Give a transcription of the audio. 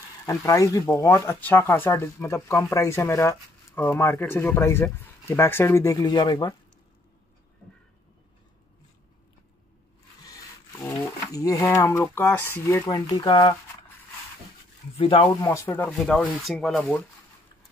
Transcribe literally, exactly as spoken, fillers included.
And price भी बहुत अच्छा खासा, मतलब कम प्राइस है मेरा मार्केट से जो प्राइस है। ये बैक साइड भी देख लीजिए आप एक बार। तो ये है हम लोग का सी ए ट्वेंटी का विदाउट मॉसफेट और विदाउट हीटसिंक वाला बोर्ड।